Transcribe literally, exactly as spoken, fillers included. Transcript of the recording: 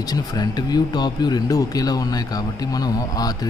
ఇచ్చిన front view, top view రెండు ఒకేలా ఉన్నాయి కాబట్టి మనం ఆ త్రీ.